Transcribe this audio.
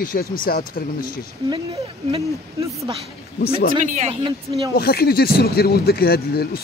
شات من ساعة تقريبا ما شتيش؟ من الصباح. من الصباح. من 8. واخا كيفاش داير السلوك ديال ولدك هذا؟